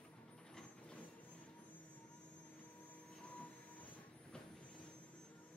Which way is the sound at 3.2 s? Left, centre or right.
Left.